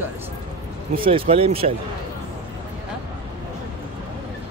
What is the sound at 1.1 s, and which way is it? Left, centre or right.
Speech, right.